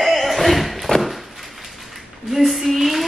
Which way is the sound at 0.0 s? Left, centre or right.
Centre.